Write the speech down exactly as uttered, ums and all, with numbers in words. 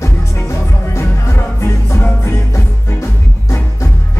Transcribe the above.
Reach over foreign and I run things, run things.